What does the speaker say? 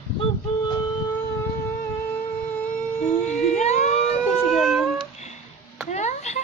Opo. Sige, yan.